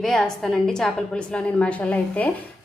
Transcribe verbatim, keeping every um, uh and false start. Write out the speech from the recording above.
ఇవే వేస్తానండి చేపల పులుసులో నేను మసాలా అయితే.